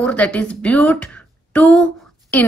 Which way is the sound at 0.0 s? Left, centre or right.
Centre.